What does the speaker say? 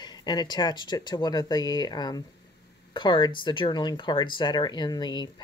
and attached it to one of the cards, the journaling cards that are in the